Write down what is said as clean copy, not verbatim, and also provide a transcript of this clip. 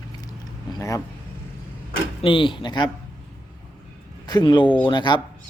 นะครับ นี่นะครับ ครึ่งโลนะครับ